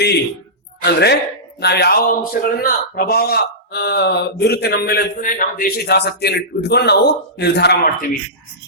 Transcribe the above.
ಅಂದ್ರೆ ನಾವ್ ಯಾವ ಅಂಶಗಳನ್ನ ಪ್ರಭಾವ ಬೀರುತ್ತೆ ನಮ್ಮ ಮೇಲೆ ಅಂತಂದ್ರೆ ನಮ್ಮ ದೇಶ ಹಿತಾಸಕ್ತಿಯನ್ನು ಇಟ್ಕೊಂಡು ನಾವು ನಿರ್ಧಾರ ಮಾಡ್ತೀವಿ.